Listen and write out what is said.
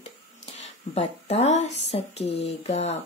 बता सकेगा।